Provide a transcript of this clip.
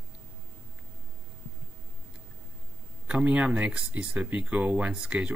Coming up next is the BeagleV-One schedule